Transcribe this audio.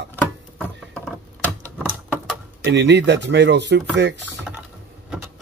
And you need that tomato soup fix.